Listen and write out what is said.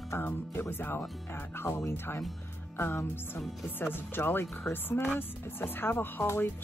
It was out at Halloween time. It says Jolly Christmas. It says have a holly